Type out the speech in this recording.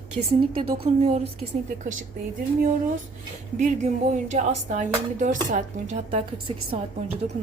Kesinlikle dokunmuyoruz. Kesinlikle kaşık değdirmiyoruz. Bir gün boyunca asla 24 saat boyunca, hatta 48 saat boyunca.